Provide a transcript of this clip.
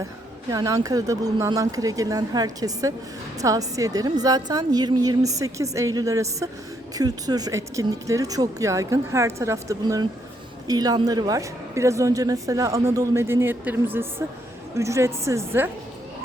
Yani Ankara'da bulunan, Ankara'ya gelen herkese tavsiye ederim. Zaten 20-28 Eylül arası kültür etkinlikleri çok yaygın. Her tarafta bunların ilanları var. Biraz önce mesela Anadolu Medeniyetleri Müzesi ücretsizdi.